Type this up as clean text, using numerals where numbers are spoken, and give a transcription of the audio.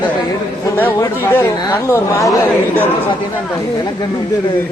முன்ன ஊற்றிக்கிட்டே இருக்கும், கண்ணு ஒரு மாதிரி ஊற்றிக்கிட்டே இருக்கும். பார்த்தீங்கன்னா அந்த விளக்கெண்ணெய்.